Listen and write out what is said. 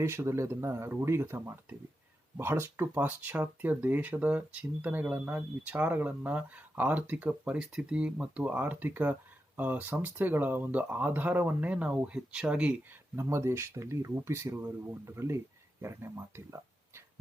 ದೇಶದಲ್ಲಿ ಅದನ್ನು ರೂಢಿಗತ ಮಾಡ್ತೀವಿ. ಬಹಳಷ್ಟು ಪಾಶ್ಚಾತ್ಯ ದೇಶದ ಚಿಂತನೆಗಳನ್ನು, ವಿಚಾರಗಳನ್ನು, ಆರ್ಥಿಕ ಪರಿಸ್ಥಿತಿ ಮತ್ತು ಆರ್ಥಿಕ ಸಂಸ್ಥೆಗಳ ಒಂದು ಆಧಾರವನ್ನೇ ನಾವು ಹೆಚ್ಚಾಗಿ ನಮ್ಮ ದೇಶದಲ್ಲಿ ರೂಪಿಸಿರುವುದರಲ್ಲಿ ಎರಡನೇ ಮಾತಿಲ್ಲ.